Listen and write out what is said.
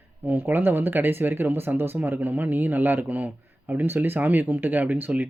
உன் குழந்தை வந்து கடைசி வரைக்கும் ரொம்ப சந்தோஷமாக இருக்கணுமா, நீயும் நல்லா இருக்கணும் அப்படின்னு சொல்லி சாமியை கும்பிட்டுக்க அப்படின்னு சொல்லிட்டு.